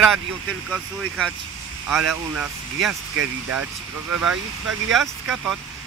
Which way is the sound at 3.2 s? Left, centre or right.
Right.